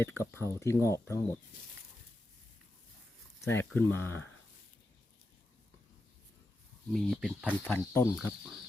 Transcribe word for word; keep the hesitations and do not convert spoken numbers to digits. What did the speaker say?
ม็ดกะเพราที่งอกทั้งหมด แทรกขึ้นมา มีเป็นพันๆต้นครับ